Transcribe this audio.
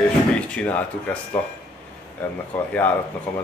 És mi csináltuk ennek a járatnak a